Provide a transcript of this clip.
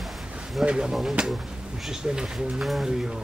Noi abbiamo avuto un sistema fognario.